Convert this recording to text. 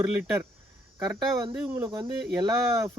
1 litre கரெக்டாக வந்து உங்களுக்கு வந்து எல்லா.